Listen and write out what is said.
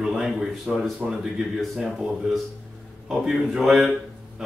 Language. So I just wanted to give you a sample of this. Hope you enjoy it.